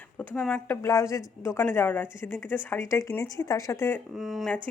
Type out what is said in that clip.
প্রথমে আমার একটা ব্লাউজের দোকানে যাওয়ার আছে। সেদিনকে যে শাড়িটা কিনেছি তার সাথে ম্যাচিং।